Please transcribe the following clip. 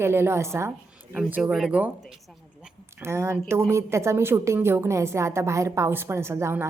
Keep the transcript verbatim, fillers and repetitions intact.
केलेलो असा आमचो गडगो. तो मी त्याचा मी शूटिंग घेऊक नाही असे. आता बाहेर पाऊस पण असा जाऊन.